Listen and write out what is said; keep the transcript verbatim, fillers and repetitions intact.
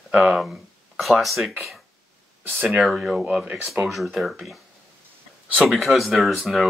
Um, classic scenario of exposure therapy. So because there's no